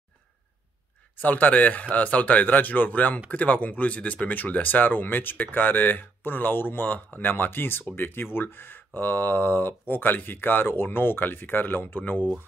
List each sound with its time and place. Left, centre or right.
1.2 s speech: left
12.0 s speech: left